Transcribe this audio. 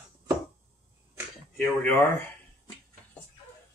Here we are.